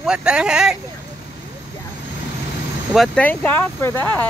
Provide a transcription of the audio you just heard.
What the heck? Well, thank God for that.